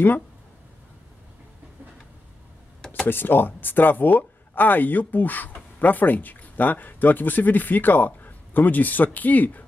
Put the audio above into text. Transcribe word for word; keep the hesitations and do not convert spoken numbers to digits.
Você vai, ó, destravou, aí eu puxo pra frente, tá? Então aqui você verifica, ó, como eu disse, isso aqui